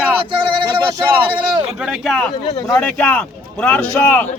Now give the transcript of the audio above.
1400, 14 টাকা, 15 টাকা, 1500।